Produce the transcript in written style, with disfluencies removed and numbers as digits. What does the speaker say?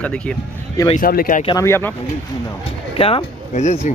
का देखिए ये भाई साहब लेके आए, क्या नाम भैया अपना? क्या नाम? गजेंद्र सिंह।